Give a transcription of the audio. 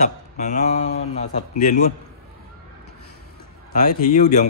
Sập mà nó là sập liền luôn. Đấy, thì ưu điểm.